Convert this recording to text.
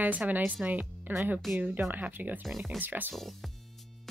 Guys, have a nice night, and I hope you don't have to go through anything stressful.